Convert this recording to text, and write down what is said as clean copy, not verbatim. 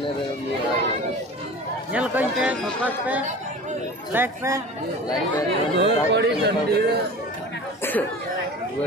ᱧᱮᱞ ᱠᱚᱧ ᱯᱮ, ᱥᱟᱵᱥᱠᱨᱟᱭᱤᱵ ᱯᱮ, ᱞᱟᱭᱤᱠ ᱯᱮ᱾ ᱫᱩᱣᱟᱹᱨᱯᱟᱲᱤ ᱴᱟᱺᱰᱤ ᱨᱮ᱾